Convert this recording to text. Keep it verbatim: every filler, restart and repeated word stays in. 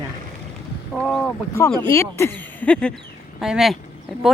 โอ้ ของอิด ไปไหมไปป